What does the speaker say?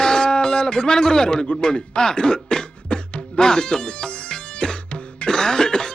Good morning గురుగారు. Morning, good morning. Don't disturb me.